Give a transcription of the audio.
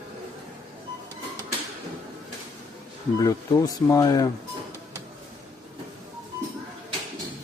Bluetooth має.